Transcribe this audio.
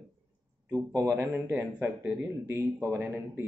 2 power n into n factorial, d power n into.